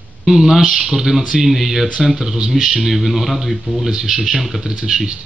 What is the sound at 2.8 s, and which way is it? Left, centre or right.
Speech, centre.